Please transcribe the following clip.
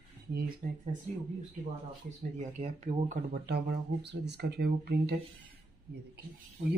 ये इसमें एक्सेसरी होगी। उसके बाद आपको इसमें दिया गया है प्योर का दुपट्टा, बड़ा खूबसूरत इसका जो है वो प्रिंट है, ये देखें। और ये।